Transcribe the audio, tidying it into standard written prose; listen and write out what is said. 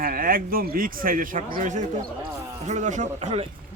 হ্যাঁ, একদম বিগ সাইজের সাপটি রয়েছে। তো আসলে দর্শক, আসলে।